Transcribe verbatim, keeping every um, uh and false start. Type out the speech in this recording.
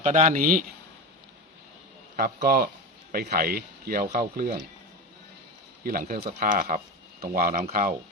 ก็ด้านนี้ ครับก็ไปไขเกลียวเข้าเครื่อง ที่หลังเครื่องซักผ้าครับ ตรงวาล์วน้ำเข้า